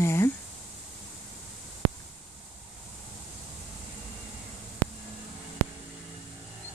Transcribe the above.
There.